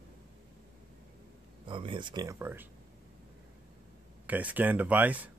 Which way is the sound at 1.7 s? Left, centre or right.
Right.